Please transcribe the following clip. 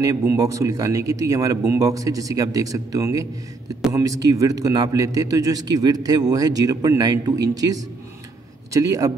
Boom box को निकालने की। तो ये हमारा बूम बॉक्स है, जैसे कि आप देख सकते होंगे। तो हम इसकी विड्थ को नाप लेते हैं। तो जो इसकी विड्थ है वो है 0.92 इंचज़। चलिए अब।